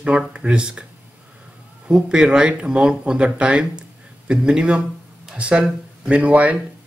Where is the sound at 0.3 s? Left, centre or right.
Centre.